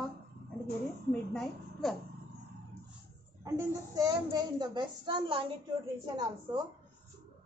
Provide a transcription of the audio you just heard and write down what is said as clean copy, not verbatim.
And here is midnight 12. And in the same way, in the western longitude region also,